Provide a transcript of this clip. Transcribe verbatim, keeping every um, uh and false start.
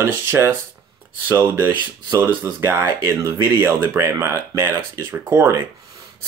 On his chest. So does, so does this guy in the video that Brad Maddox is recording.